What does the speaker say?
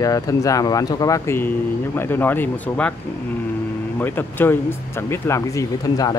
Thân già mà bán cho các bác thì như lúc nãy tôi nói thì một số bác mới tập chơi cũng chẳng biết làm cái gì với thân già.